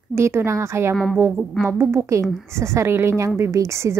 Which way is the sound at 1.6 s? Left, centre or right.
Right.